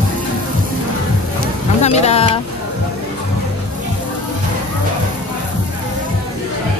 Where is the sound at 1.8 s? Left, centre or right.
Centre.